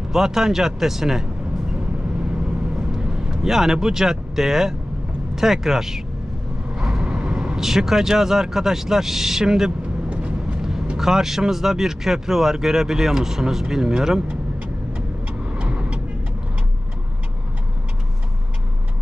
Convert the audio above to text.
Vatan Caddesi'ne, yani bu caddeye tekrar çıkacağız arkadaşlar. Şimdi karşımızda bir köprü var. Görebiliyor musunuz bilmiyorum.